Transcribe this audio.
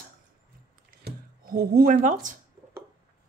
Hoe en wat?